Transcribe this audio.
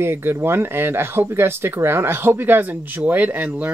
Be a good one, and I hope you guys stick around. I hope you guys enjoyed and learned.